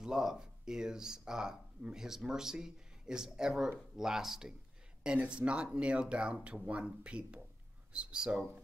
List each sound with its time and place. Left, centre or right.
0.0 s speech: centre